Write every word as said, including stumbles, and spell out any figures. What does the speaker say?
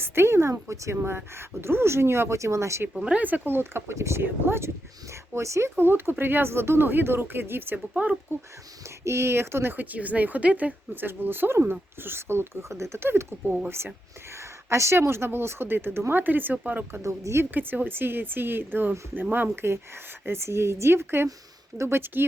Хрестинам, потім е, одруженню, а потім вона ще й помре, ця колодка, потім ще й оплачуть. Ось, і колодку прив'язувала до ноги, до руки дівці або парубку. І хто не хотів з нею ходити, ну це ж було соромно, що ж з колодкою ходити, то відкуповувався. А ще можна було сходити до матері цього парубка, до дівки цього, цієї, цієї, до мамки цієї дівки, до батьків.